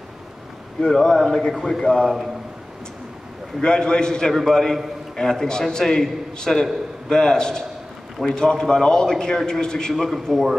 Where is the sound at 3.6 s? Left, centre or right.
Left.